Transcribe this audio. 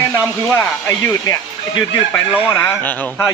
นะนำคือว่าไอ้ยืดเนี่ยยืดแป้นล้อนะ ครับผม ถ้า